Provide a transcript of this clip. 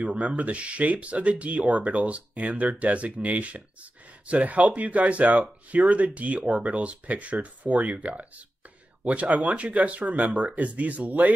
Remember the shapes of the d orbitals and their designations. So to help you guys out, here are the d orbitals pictured for you guys. Which I want you guys to remember is these layers.